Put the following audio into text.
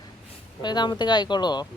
വലുതാകുമ്പത്തേക്ക് ആയിക്കോളുവോ?